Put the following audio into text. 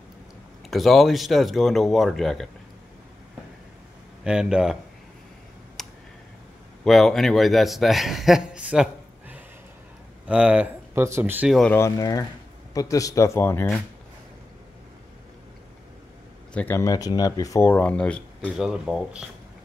Because all these studs go into a water jacket. And, well, anyway, that's that. So, put some sealant on there. Put this stuff on here. I think I mentioned that before on these other bolts.